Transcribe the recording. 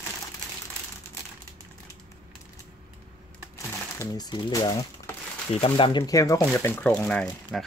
จะมีสีเหลือง สีดำๆเข้มๆก็คงจะเป็นโครงในนะ